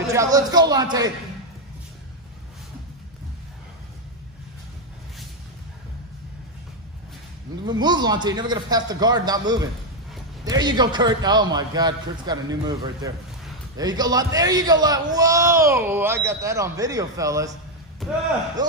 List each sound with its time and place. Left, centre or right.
0.1 s a man's voice: centre
7.6 s a man's voice: centre
18.0 s speech: centre
18.6 s a man's voice: centre